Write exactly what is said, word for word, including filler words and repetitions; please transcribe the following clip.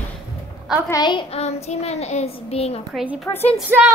Okay, um, T-Man is being a crazy person, so.